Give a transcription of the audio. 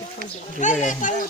ঠিক আছে।